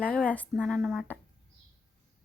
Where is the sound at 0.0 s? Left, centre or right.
Centre.